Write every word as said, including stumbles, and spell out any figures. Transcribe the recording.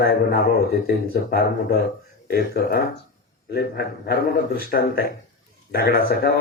रायबन आबा होते, त्यांचं फार मोठं एक अं, लय फार फार मोठा दृष्टांत आहे दगडाचा का.